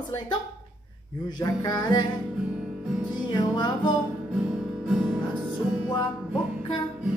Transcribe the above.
Vamos lá então? E o jacaré que não lavou a sua boca.